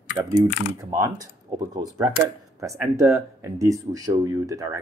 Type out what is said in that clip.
WD command, open close bracket, press enter, and this will show you the directory.